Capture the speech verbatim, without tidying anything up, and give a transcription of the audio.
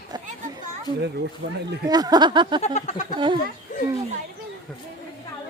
Roast বানাইলে।